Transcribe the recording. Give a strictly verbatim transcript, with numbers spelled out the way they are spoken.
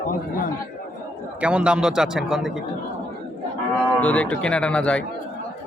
কেমন দাম দর চাচ্ছেন কোন দেখি একটু, যদি একটু কেনা টানা যায়।